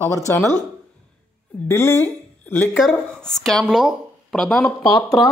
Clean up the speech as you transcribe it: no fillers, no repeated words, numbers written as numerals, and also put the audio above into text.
Our channel. Delhi liquor స్కామ్లో ప్రధాన పాత్ర.